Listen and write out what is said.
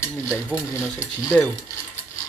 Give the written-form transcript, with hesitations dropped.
Nhưng mình đánh vung thì nó sẽ chín đều.